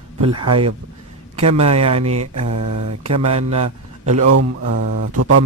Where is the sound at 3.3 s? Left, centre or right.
Centre.